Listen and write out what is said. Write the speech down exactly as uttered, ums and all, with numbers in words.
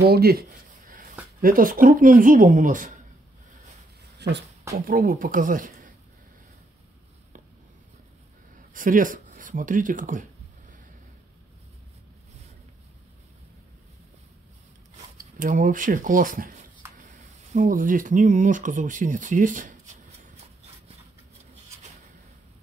Обалдеть. Это с крупным зубом у нас. Сейчас попробую показать. Срез. Смотрите какой. Прям вообще классный. Ну вот здесь немножко заусенец есть.